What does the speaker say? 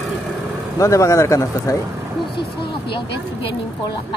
¿Dónde van a dar canastas ahí? No se sabe, a veces vienen por la